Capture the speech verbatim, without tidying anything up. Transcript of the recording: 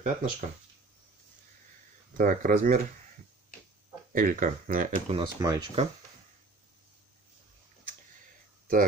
Пятнышко. Так, размер Элька. Это у нас маечка. Так.